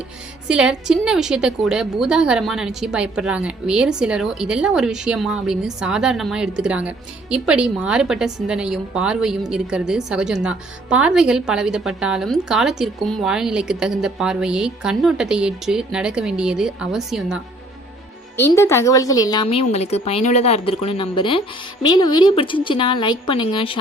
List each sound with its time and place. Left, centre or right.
0.4 s a woman's voice: centre
18.3 s a woman's voice: centre